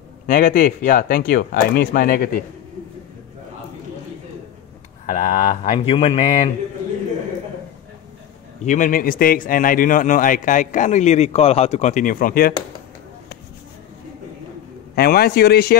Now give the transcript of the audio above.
Negative. Yeah, thank you. I missed my negative. Alah, I'm human, man. Human make mistakes and I do not know. I can't really recall how to continue from here. And once you reach here,